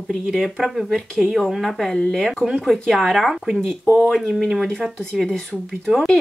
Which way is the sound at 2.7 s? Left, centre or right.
Centre.